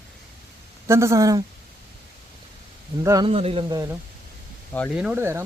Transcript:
ഇതെന്താ സാധനം എന്താണെന്നറിയില്ല. എന്തായാലും അളിയനോട് വരാൻ.